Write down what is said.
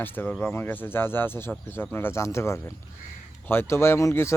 আসতে পারবো। আমার কাছে যা যা আছে সব কিছু আপনারা জানতে পারবেন। হয়তো বা এমন কিছু।